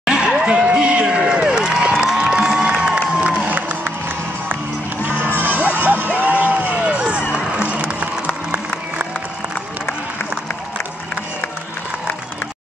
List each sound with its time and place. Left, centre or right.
0.0 s crowd: centre
0.3 s a sound: centre
3.4 s crowd: right
5.7 s music: right